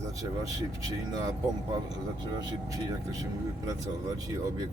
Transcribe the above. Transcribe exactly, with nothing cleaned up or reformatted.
Zaczęła szybciej, no a pompa zaczęła szybciej, jak to się mówi, pracować i obieg.